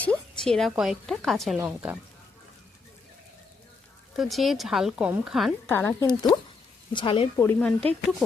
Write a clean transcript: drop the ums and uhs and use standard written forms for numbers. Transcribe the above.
চেরা কয়েকটা কাঁচা লঙ্কা। তো যে ঝাল কম খান তারা কিন্তু ঝালের পরিমাণটা একটু।